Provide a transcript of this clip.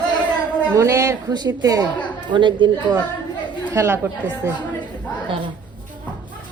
মনের খুশিতে অনেকদিন পর খেলা করতেছে তারা।